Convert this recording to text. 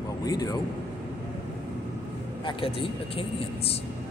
Well, we do. Acadie, Acadians.